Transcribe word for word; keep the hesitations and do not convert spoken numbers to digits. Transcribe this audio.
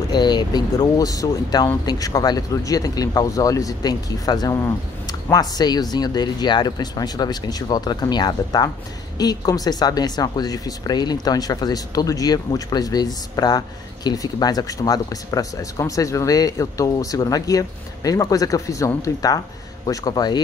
É bem grosso, então tem que escovar ele todo dia, tem que limpar os olhos e tem que fazer um, um asseiozinho dele diário, principalmente toda vez que a gente volta da caminhada, tá? E como vocês sabem, essa é uma coisa difícil pra ele, então a gente vai fazer isso todo dia, múltiplas vezes, pra que ele fique mais acostumado com esse processo. Como vocês vão ver, eu tô segurando a guia, mesma coisa que eu fiz ontem, tá? Vou escovar ele.